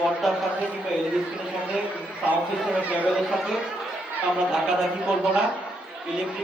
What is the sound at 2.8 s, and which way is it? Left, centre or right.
Speech, right.